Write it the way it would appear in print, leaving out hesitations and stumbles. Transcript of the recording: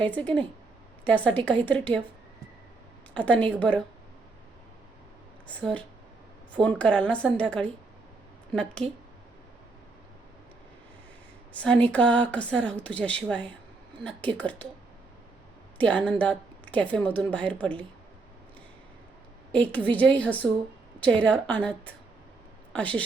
की नाही? त्यासाठी काहीतरी ठेव. आता निघ बरं. सर, फोन कराल ना संध्याकाळी? नक्की? सानिका, कसा राहू तुझ्याशिवाय? नक्की करतो. ती आनंदात कॅफेमधून बाहेर पडली. एक विजयी हसू चेहऱ्यावर आणत आशिष.